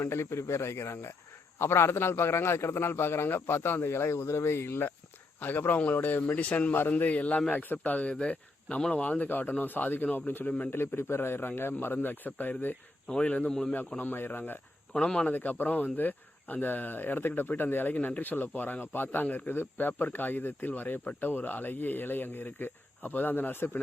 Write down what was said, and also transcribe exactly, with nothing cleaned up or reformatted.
Mentally prepare ஆகிக்கிறாங்க. அப்புறம் அடுத்த நாள் பார்க்குறாங்க, அதுக்கு அடுத்த நாள் பார்க்குறாங்க, பார்த்தா அந்த இலை உதிரவே இல்லை. அதுக்கப்புறம் அவங்களுடைய மெடிசன் மருந்து எல்லாமே அக்செப்ட் ஆகுது. நம்மளும் வாழ்ந்து காட்டணும், சாதிக்கணும் அப்படின்னு சொல்லி மென்டலி ப்ரிப்பேர் ஆயிடுறாங்க. மருந்து அக்செப்ட் ஆயிடுது. நோயிலேருந்து முழுமையாக குணமாயிடுறாங்க. குணமானதுக்கப்புறம் வந்து அந்த இடத்துக்கிட்ட போயிட்டு அந்த இலைக்கு நன்றி சொல்ல போகிறாங்க. பார்த்தா அங்கே இருக்குது பேப்பர் காகிதத்தில் வரையப்பட்ட ஒரு அழகிய இலை அங்கே இருக்குது. அப்போ தான் அந்த நர்ஸு.